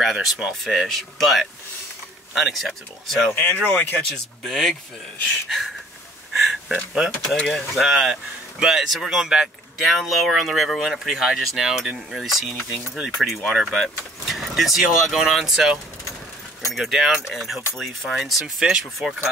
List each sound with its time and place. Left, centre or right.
0.0 s speech: centre
3.3 s speech: left
4.1 s speech: centre
6.3 s a sound: centre
7.2 s speech: centre